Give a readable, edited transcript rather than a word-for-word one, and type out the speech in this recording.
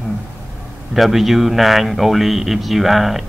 W9 only if you are.